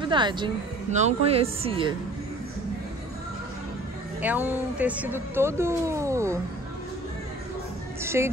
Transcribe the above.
Novidade, hein? Não conhecia. É um tecido todo cheio.